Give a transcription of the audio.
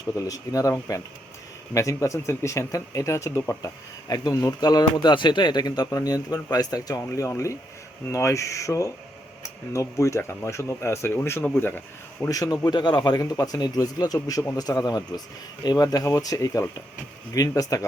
45। Inner এবং pant matching পাচ্ছেন, silky শ্যান্টেন। এটা হচ্ছে দোপাট্টা, একদম নোট কালারের মধ্যে আছে এটা। এটা কিন্তু আপনারা নিয়ে নিতে পারেন। প্রাইস থাকছে অনলি অনলি 990 টাকা, 900, সরি, 1990 টাকা। 1990 টাকার অফারে কিন্তু পাচ্ছেন এই ড্রেসগুলো, 2450 টাকা দামের ড্রেস। এবার দেখাবো হচ্ছে এই কালারটা, গ্রিন পেস্তা।